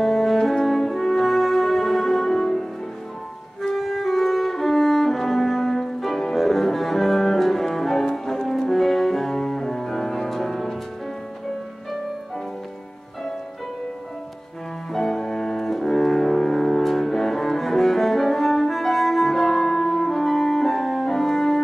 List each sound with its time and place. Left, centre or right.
0.0 s french horn: centre
3.7 s music: centre
14.9 s music: centre